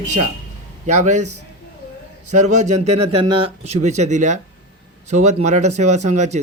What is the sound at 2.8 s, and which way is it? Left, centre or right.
Speech, right.